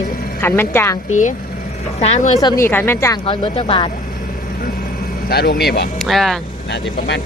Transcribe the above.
ขันแม่นจ้างปี สาหน่วยสมนี่ขันแม่นจ้างเขาเบิดจักบาท สาลูกนี่บ่ เออ น่าจะประมาณ